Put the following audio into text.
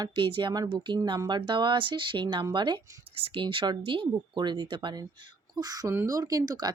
পেজে আমার booking number দেওয়া আছে, সেই নাম্বারে স্ক্রিনশট দিয়ে বুক করে দিতে পারেন। খুব সুন্দর কিন্তু কাজ।